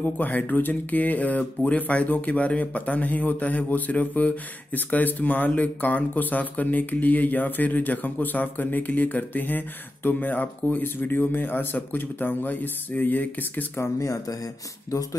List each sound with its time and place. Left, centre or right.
0.0 s speech: left
13.9 s speech: left